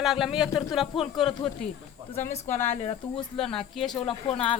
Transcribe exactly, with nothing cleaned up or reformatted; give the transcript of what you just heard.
लागला. मी एकतर तुला फोन करत होती, तुझा मिस कॉल आलेला, तू उचल ना. केशवला फोन आला.